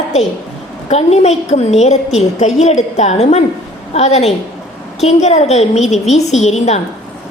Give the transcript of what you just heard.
கண்ணிமைக்கும் நேரத்தில் கையிலெடுத்த அனுமன் அதனை கிங்கரர்கள் மீது வீசி எறிந்தான்.